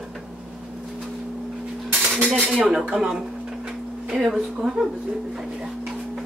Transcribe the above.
እንደ ቅቤው ነው ቅመሙ። ቅቤው ብዙ ከሆነ ብዙ ይፈልጋል።